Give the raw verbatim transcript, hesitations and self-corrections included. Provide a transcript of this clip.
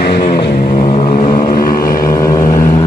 (no speech)